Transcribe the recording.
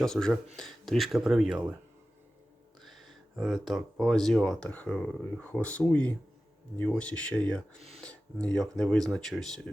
Зараз вже трішки прив'яли. Так, по азіатах Хосуї. І ось іще я ніяк не визначусь.